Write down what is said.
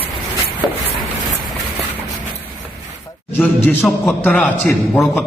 যেসব কর্তারা আছেন, বড়।